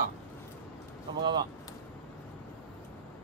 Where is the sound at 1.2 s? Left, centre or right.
Centre.